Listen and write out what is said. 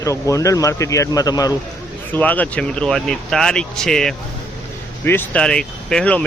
મિત્રો, ગોંડલ માર્કેટ યાર્ડમાં તમારું સ્વાગત છે. મિત્રો, આજની તારીખ છે 20 તારીખ, પહેલો.